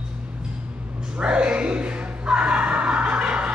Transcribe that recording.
Drake?